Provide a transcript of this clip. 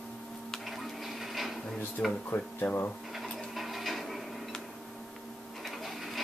I'm just doing a quick demo.